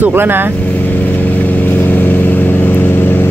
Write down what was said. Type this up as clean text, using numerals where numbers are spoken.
สุกแล้วนะ